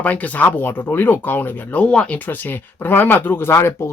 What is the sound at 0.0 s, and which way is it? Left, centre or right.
Speech, centre.